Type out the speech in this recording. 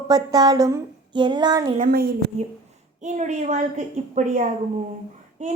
பார்த்தாலும் எல்லா நிலைமையிலேயும் என்னுடைய வாழ்க்கை இப்படியாகுமோ?